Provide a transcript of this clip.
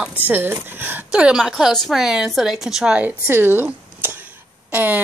To three of my close friends so they can try it too. And